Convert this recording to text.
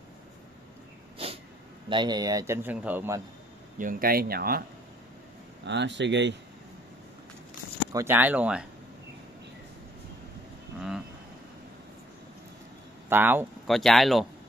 Đây thì trên sân thượng mình vườn cây nhỏ đó, Sigi có trái luôn rồi. Ừ. Táo có trái luôn.